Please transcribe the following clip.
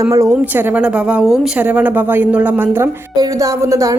നമ്മൾ ഓം ശരവണ ഭവ, ഓം ശരവണ ഭവ എന്നുള്ള മന്ത്രം എഴുതാവുന്നതാണ്.